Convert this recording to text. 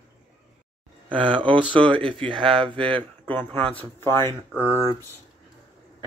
Also, if you have it, go and put on some fine herbs.